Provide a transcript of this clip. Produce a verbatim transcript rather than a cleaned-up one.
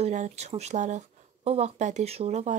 öyrənib çıxmışlarıq. O vaxt bədii şuura var.